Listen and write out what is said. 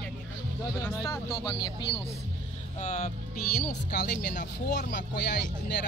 Vrsta, to vam je pinus kalemljena forma koja ne